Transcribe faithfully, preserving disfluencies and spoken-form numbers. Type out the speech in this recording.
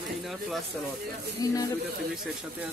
Inner plus সালোয়ারটা, inner দুইটা fabrics একসাথে।